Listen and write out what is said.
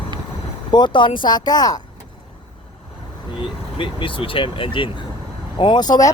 โปรตอนซาก้า Mitsu change engine. อ๋อ swap.